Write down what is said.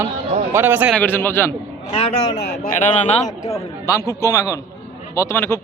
কয়টা বেচা কেনা করেছেন বাবজান? এটাও না। না, দাম খুব কম এখন বর্তমানে, খুব।